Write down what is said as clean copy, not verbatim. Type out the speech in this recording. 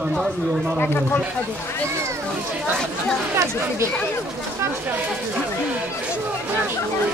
Jandarmii Maramureș. Sigur.